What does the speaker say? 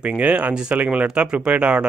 5 சேலைக்கு மேலே எடுத்தால் prepared order.